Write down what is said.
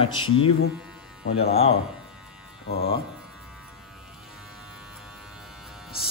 Ativo. Olha lá, ó. Ó.